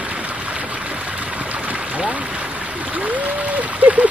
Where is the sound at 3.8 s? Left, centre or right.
Right.